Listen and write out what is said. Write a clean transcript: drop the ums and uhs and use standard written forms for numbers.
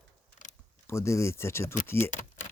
Подивіться, чи тут є.